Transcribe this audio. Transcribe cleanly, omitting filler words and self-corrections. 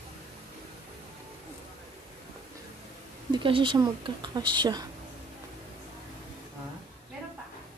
Hindi kasi siya magkakasya. Ha? Meron pa.